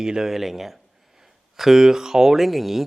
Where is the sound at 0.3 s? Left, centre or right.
Centre.